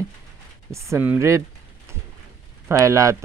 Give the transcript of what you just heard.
समृद्ध फैलाता।